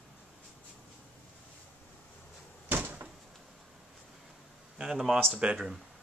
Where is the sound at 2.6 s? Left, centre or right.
Right.